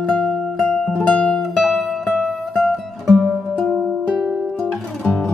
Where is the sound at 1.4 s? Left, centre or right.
Centre.